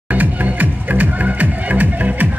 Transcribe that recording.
(no speech)